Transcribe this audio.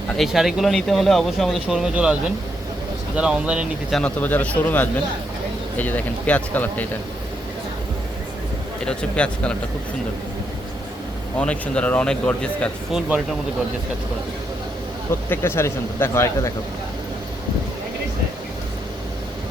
আর এই শাড়িগুলো নিতে হলে অবশ্যই আমাদের শোরুমে চলে আসবেন, যারা অনলাইনে নিতে চান অথবা যারা শোরুমে আসবেন। এই যে দেখেন পেঁয়াজ কালারটা, এটা এটা হচ্ছে পেঁয়াজ কালারটা, খুব সুন্দর, অনেক সুন্দর আর অনেক গর্জিয়াস কাজ, ফুল বডিটার মধ্যে গর্জিয়াস কাজ করা। প্রত্যেকটা শাড়ি সুন্দর। দেখো আরেকটা দেখো।